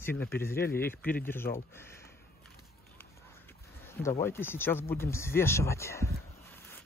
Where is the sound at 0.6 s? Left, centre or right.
Left.